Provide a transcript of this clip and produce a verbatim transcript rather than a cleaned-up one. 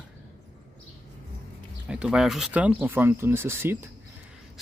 Aí tu vai ajustando conforme tu necessita.